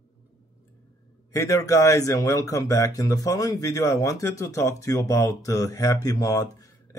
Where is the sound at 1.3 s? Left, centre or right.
Centre.